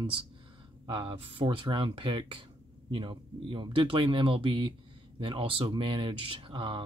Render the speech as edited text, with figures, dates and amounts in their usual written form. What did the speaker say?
Fourth round pick, you know, did play in the MLB, and then also managed.